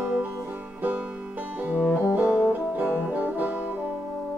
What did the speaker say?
(no speech)